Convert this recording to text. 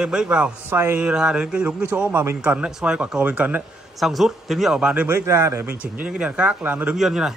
DMX vào, xoay ra đến cái đúng cái chỗ mà mình cần đấy, xoay quả cầu mình cần đấy, xong rút tín hiệu ở bàn DMX ra để mình chỉnh những cái đèn khác là nó đứng yên như này.